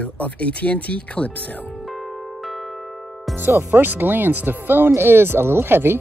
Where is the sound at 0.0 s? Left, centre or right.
Left.